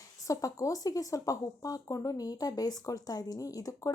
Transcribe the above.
ಸ್ವಲ್ಪ ಕೋಸಿಗೆ ಸ್ವಲ್ಪ ಉಪ್ಪು ಹಾಕ್ಕೊಂಡು ನೀಟಾಗಿ ಬೇಯಿಸ್ಕೊಳ್ತಾ ಇದ್ದೀನಿ. ಇದು ಕೂಡ.